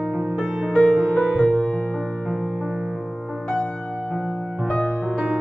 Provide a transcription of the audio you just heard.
(no speech)